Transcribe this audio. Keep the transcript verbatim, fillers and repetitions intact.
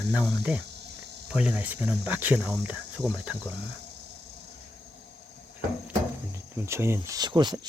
안 나오는데 벌레가 있으면은 막 기어 나옵니다. 소금물에 담그면. 저희는 시골,